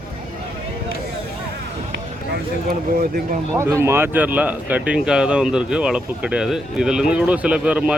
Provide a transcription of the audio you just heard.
இது மாச்சர்லா கட்டிங்காக தான் வந்திருக்கு, வளர்ப்பு கிடையாது. இதுலேருந்து கூட சில பேர்.